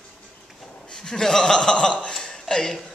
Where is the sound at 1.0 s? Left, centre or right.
Centre.